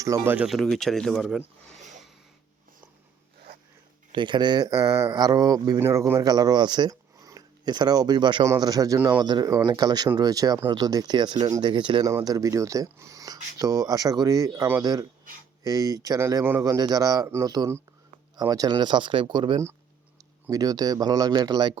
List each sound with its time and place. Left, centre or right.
0.1 s speech: right
0.4 s speech: centre
4.1 s speech: right
4.7 s speech: right
5.8 s speech: right
8.4 s speech: right
9.0 s speech: right
11.6 s speech: right
12.0 s speech: right
16.4 s a man's voice: right
16.6 s speech: right
18.8 s speech: right
20.5 s speech: right